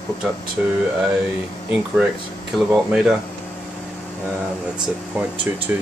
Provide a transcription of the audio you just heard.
Hooked up to a incorrect kilovolt meter. That's at 0.22